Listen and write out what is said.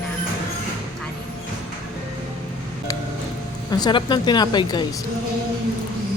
Kanin. Ang sarap ng tinapay, guys.